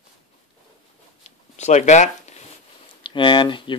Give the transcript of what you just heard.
Just like that. And you've